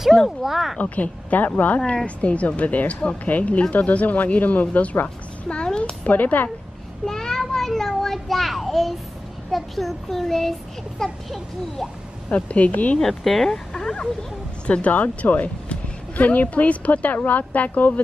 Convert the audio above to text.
No. Okay, that rock stays over there. Okay, Lito doesn't want you to move those rocks. Mommy, put it back. Now I know what that is. The pink thing is. It's a piggy. A piggy up there? Uh-huh. It's a dog toy. Can you please put that rock back over